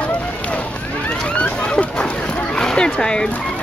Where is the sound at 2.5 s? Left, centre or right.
Centre.